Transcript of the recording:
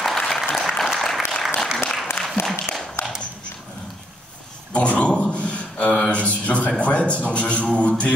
Bonjour, je suis Geoffrey Couette, donc je joue Théo.